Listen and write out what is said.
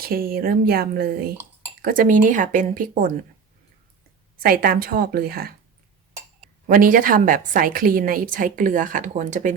เค เริ่มยำเลย ก็จะมีนี่ค่ะเป็นพริกป่น ใส่ตามชอบเลยค่ะ วันนี้จะทำแบบสายคลีนนะอีฟใช้เกลือค่ะทุกคนจะเป็น